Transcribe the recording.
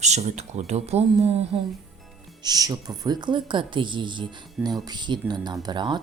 Швидку допомогу. Щоб викликати її, необхідно набрати.